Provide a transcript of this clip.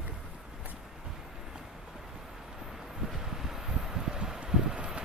(no speech)